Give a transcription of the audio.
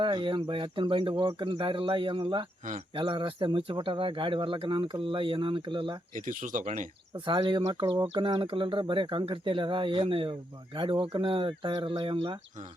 ಏನು ಎತ್ತಿನ ಬಂಡಿ ಹೋಗಕ್ಕನ ದಾರಿಲ್ಲ, ಏನಿಲ್ಲ. ಎಲ್ಲ ರಸ್ತೆ ಮುಚ್ಚಿಬಿಟ್ಟದ. ಗಾಡಿ ಬರ್ಲಕ್ಕನ ಅನುಕೂಲ ಇಲ್ಲ, ಏನು ಅನುಕೂಲ ಇಲ್ಲ. ಎತ್ತಿ ಸುಸ್ತಾವ ಕಣಿ. ಸಾಲಿಗೆ ಮಕ್ಕಳು ಹೋಗಕ್ಕನ ಅನುಕೂಲ ಇಲ್ರಿ. ಬರೀ ಕಂಕ್ರೀಟ್ ಅದ, ಏನು ಗಾಡಿ ಹೋಗಕ್ಕನ ಟೈರ್ ಇಲ್ಲ, ಏನಿಲ್ಲ.